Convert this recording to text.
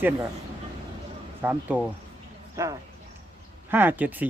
ซียนก็สามตัว ค่ะ 574